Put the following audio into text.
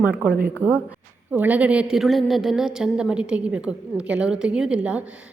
ಮಾಡ್ಕೊಳ್ಬೇಕು. ಒಳಗಡೆಯ ತಿರುಳನ್ನದನ್ನು ಚಂದ ಮಾಡಿ ತೆಗಿಬೇಕು. ಕೆಲವರು ತೆಗೆಯುವುದಿಲ್ಲ.